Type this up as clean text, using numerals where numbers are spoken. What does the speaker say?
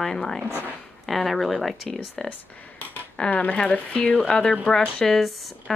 Lines, and I really like to use this. I have a few other brushes.